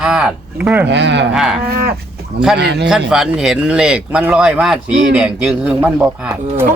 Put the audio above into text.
ลาด ขั้นฝันเห็นเลขมันลอยมาสีแดงจึงคือมันบ่พลาด